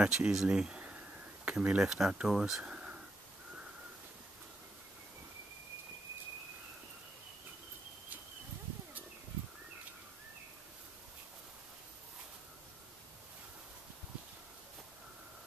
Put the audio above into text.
Easily can be left outdoors.